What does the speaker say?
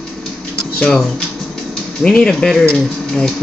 So, we need a better, like,